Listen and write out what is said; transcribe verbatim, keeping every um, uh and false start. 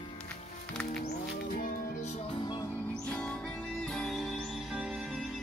All I want is someone to believe.